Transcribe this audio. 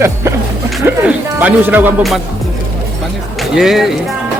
많이 오시라고 한 번만. 많이. 예.